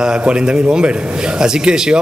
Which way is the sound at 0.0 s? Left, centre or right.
Centre.